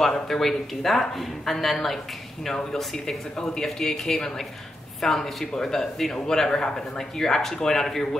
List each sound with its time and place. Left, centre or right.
0.0 s speech: centre